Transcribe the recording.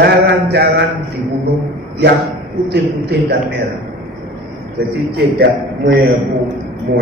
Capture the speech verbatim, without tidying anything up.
Jalan-jalan di gunung yang putih-putih dan merah. Jadi tidak.